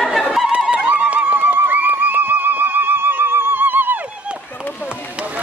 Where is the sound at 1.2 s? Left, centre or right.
Right.